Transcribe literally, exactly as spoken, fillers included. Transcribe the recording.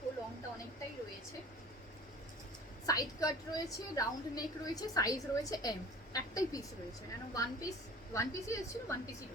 লংটা অনেকটাই রয়েছে, সাইড কাট রয়েছে, রাউন্ড নেক রয়েছে, সাইজ রয়েছে এম। একটাই পিস রয়েছে, কেন one piece, one পিসই এসেছিল, ওয়ান পিসই।